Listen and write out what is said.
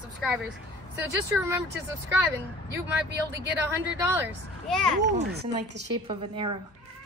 Subscribers. So just remember to subscribe and you might be able to get $100. Yeah. Ooh. It's in like the shape of an arrow.